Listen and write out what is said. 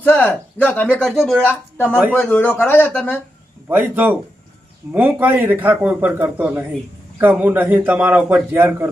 છે. જો તમે કરજો દોરડા, તમારે કોઈ દોરડો કરાય તમે? ભાઈ, જો હું કઈ રેખા કોઈ પર કરતો નહીં કે હું નહીં તમારા ઉપર ઝેર કરતો.